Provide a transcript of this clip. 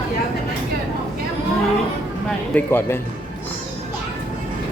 ได้กอดไหม?